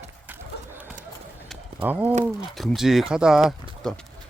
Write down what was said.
아우, 듬직하다.